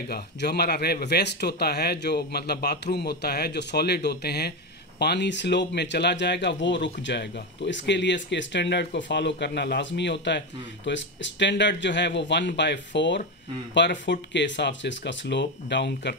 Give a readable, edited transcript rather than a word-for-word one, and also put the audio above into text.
जो हमारा वेस्ट होता है, जो मतलब बाथरूम होता है, जो सॉलिड होते हैं, पानी स्लोप में चला जाएगा, वो रुक जाएगा। तो इसके लिए इसके स्टैंडर्ड को फॉलो करना लाजमी होता है। तो इस स्टैंडर्ड जो है वो 1/4 पर फुट के हिसाब से इसका स्लोप डाउन कर।